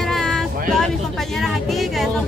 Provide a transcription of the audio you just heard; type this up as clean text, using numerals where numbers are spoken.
Todas mis compañeras aquí que son